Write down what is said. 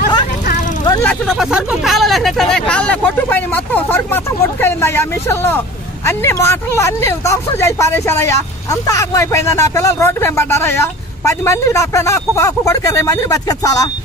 2 లక్షల రూపాయల సరుకు కాళ్ళ కాళ్ళ కొట్టుకుపోయింది, మొత్తం సరుకు మొత్తం కొట్టుకెళ్ళింది అయ్యా. మిషన్లో అన్ని మోటార్లు అన్ని ధ్వంసం చేసి పారేశారయ్యా. అంతా ఆగమైపోయిందా. నా పిల్లలు రోడ్డు మీద పడ్డారయ్యా. 10 మంది నాకు కొడుకు 20 మందిని బతికించాలా?